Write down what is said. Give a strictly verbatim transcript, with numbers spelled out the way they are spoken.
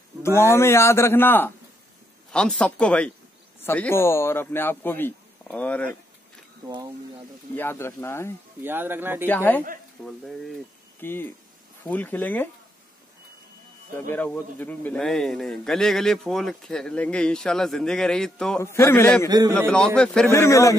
दुआओं में याद रखना हम सबको भाई, सबको और अपने आप को भी। और दुआओं में याद रखना, याद रखना है, याद रखना। क्या है बोलते हैं कि फूल खिलेंगे, सवेरा हुआ तो जरूर मिलेंगे। नहीं नहीं, गली गली फूल खेलेंगे इंशाल्लाह, जिंदगी रही तो फिर मिलेंगे, फिर ब्लॉग में फिर मिलेंगे।